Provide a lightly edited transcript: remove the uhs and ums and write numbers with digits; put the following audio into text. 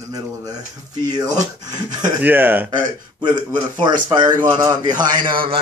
The middle of a field. Yeah. With a forest fire going on behind them.